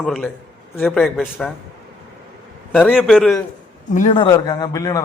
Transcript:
நண்பர்களே, விஜயபிரயாக் பேசுகிறேன். நிறைய பேர் மில்லியனராக இருக்காங்க, பில்லியனராக.